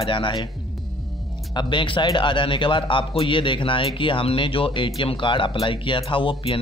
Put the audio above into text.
जाना है। अब बैक साइड आ जाने के बाद आपको ये देखना है कि हमने जो ATM card apply किया था वो